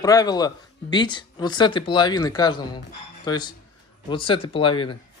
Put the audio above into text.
Правило: бить вот с этой половины каждому. То есть вот с этой половины.